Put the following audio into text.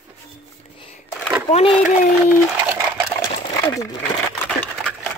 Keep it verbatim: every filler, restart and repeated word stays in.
one eighty. What did you do?